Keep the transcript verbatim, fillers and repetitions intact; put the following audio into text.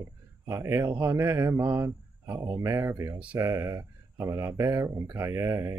האל הנאמן, האומר ועושה, המדבר ומקיים.